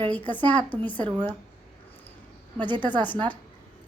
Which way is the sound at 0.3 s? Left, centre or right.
Centre.